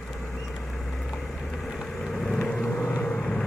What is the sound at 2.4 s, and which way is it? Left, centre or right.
Vehicle, centre.